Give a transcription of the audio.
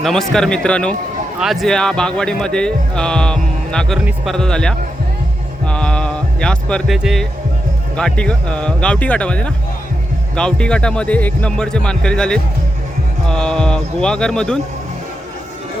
नमस्कार मित्रांनो, आज या बागवाडीमध्ये नागरणी स्पर्धा झाल्या. या स्पर्धेचे गावठी गटामध्ये ना, गावठी गटामध्ये एक नंबरचे मानकरी झालेत गुहागरमधून.